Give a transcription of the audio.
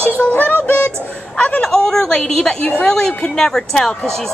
She's a little bit of an older lady, but you really could never tell because she's